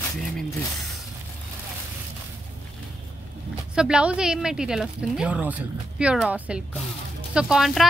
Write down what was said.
Same in this. So blouse ఏం material వస్తుంది? Pure raw silk. Pure raw silk. So contrast.